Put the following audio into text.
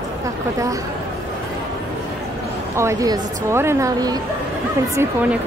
Tako da, ovaj dio je zatvoren, ali u principu on je